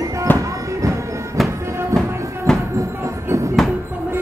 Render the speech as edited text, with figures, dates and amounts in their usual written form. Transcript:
Api Braga sedang memainkan lagu Mars Institut Pemerintah.